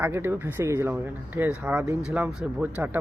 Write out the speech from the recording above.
আগে টেপে ফেসে গেছিলাম ওখানে, ঠিক আছে। সারাদিন ছিলাম, সে ভোর 4টা।